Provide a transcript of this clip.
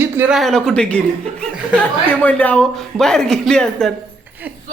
इथली राहायला कुठे गेली? ते म्हणले, अहो बाहेर गेली असतात.